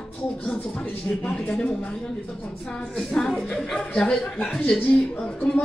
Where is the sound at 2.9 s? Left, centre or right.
Centre.